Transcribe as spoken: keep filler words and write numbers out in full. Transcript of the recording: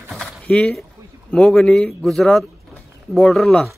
ही मोगणी Gujarat बॉर्डरला.